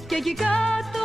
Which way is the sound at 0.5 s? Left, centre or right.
Left.